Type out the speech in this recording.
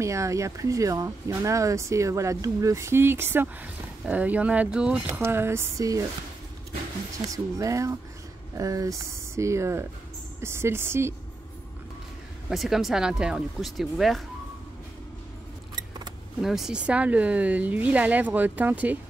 Il y a plusieurs, hein. Il y en a, c'est voilà, double fixe. Il y en a d'autres, c'est... Tiens, c'est ouvert. C'est celle-ci. Bah, c'est comme ça à l'intérieur, du coup c'était ouvert. On a aussi ça, l'huile à lèvres teintée.